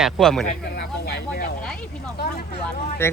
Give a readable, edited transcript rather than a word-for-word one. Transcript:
ครัวมื้อนี้ พี่น้องข้างครัว